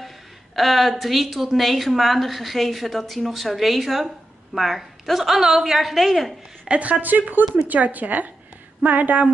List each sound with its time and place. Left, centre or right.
0.6 s a woman's voice: centre
6.7 s speech: right